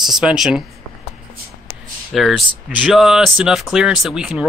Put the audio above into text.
Suspension. There's just enough clearance that we can